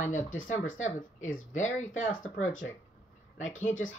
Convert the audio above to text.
Of December 7th is very fast approaching, and I can't just